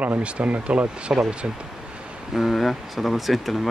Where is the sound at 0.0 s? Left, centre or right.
Right.